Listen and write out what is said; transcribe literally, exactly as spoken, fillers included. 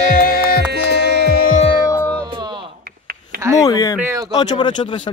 Muy bien. ocho por ocho, tres.